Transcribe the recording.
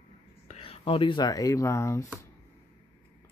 Oh, these are Avon's.